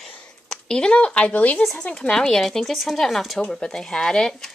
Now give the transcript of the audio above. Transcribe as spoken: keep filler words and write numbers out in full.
Even though I believe this hasn't come out yet. I think this comes out in October, but they had it.